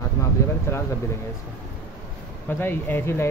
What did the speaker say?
हाथ में आ पहले चला तब भी देंगे इसको। पता है ऐसी लाइट।